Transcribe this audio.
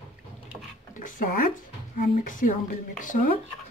ديك الساعات غنمكسيهم بال mixeur.